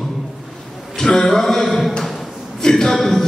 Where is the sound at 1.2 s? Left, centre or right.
Centre.